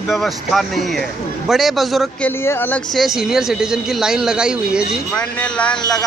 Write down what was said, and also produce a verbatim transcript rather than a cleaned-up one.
व्यवस्था नहीं है। बड़े बुजुर्ग के लिए अलग से सीनियर सिटीजन की लाइन लगाई हुई है जी। मैंने लाइन लगा।